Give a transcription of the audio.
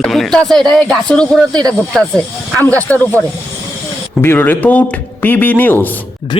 ঘুরতেছে এটা এই গাছের উপরে তো এটা ঘুরতেছে, আম গাছটার উপরে। Bureau report, PB news.